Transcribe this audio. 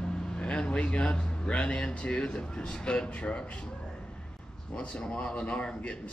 And we got run into the spud trucks. Once in a while an arm getting